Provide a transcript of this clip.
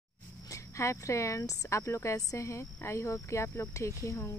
Hi friends, आप लोग कैसे हैं? I hope कि आप लोग ठीक ही होंगे।